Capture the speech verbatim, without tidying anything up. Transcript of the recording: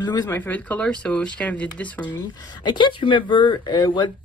Blue is my favorite color, so she kind of did this for me. I can't remember uh, what.